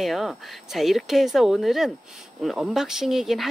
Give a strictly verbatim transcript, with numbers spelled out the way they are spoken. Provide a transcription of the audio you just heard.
자, 이렇게 해서 오늘은 언박싱이긴.